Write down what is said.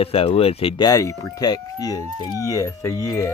Yes, I would. Say, Daddy protects you. Say yes, say yes.